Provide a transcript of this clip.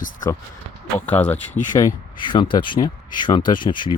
Wszystko pokazać. Dzisiaj świątecznie, świątecznie, czyli